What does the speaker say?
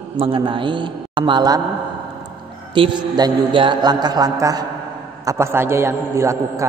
mengenai amalan, tips, dan juga langkah-langkah apa saja yang dilakukan.